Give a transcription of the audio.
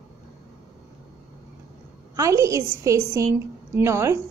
Ali is facing north.